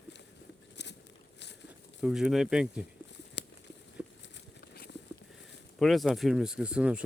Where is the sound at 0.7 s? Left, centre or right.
Left.